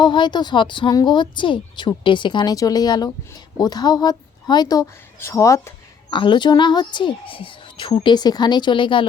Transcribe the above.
হয়তো সৎসঙ্গ হচ্ছে, ছুটে সেখানে চলে গেল। কোথাও হয়তো সৎ আলোচনা হচ্ছে, ছুটে সেখানে চলে গেল।